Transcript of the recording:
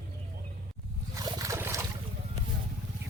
(no speech)